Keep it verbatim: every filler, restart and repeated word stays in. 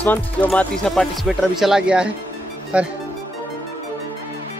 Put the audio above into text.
जो हमारा तीसरा पार्टिसिपेटर अभी चला गया है, पर।